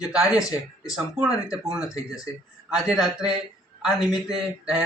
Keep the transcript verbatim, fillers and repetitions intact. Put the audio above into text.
જે કાર્ય છે એ સંપૂર્ણ રીતે પૂર્ણ થઈ જશે. આજે રાત્રે આ નિમિત્તે.